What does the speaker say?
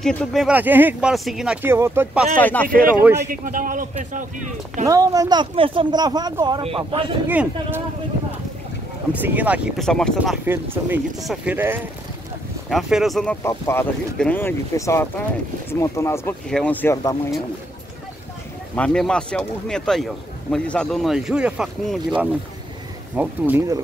Aqui tudo bem, Brasil? Henrique, bora seguindo aqui, eu vou tô de passagem na feira hoje. Tem que mandar um alô pro pessoal que... Não, nós ainda começamos a gravar agora, pá. Bora seguindo. Vamos seguindo aqui, pessoal, mostrando a feira de São Benedito. Essa feira é uma feira zona topada, viu? Grande, o pessoal tá desmontando as bancas, já é 11 horas da manhã, né? Mas mesmo assim é o movimento aí, ó. Como diz a dona Júlia Facunde lá no Alto Linda.